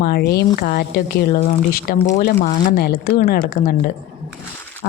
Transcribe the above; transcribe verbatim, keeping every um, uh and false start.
മഴയും കാറ്റൊക്കെ ഉള്ളതുകൊണ്ട് ഇഷ്ടംപോലെ മാങ്ങ നിലത്ത് വീണ് കിടക്കുന്നുണ്ട്.